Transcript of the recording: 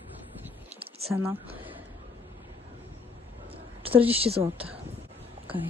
Cena 40 zł. Okay.